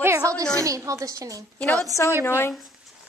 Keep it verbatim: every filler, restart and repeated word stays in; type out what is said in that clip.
Here, hold this, Janine. Hold this, Janine. You know what's so annoying?